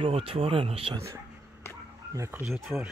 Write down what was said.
Otvoreno sad. Neko zatvori.